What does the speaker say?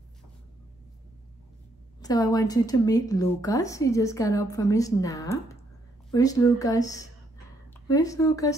So I want you to meet Lucas. He just got up from his nap. Where's Lucas? Where's Lucas?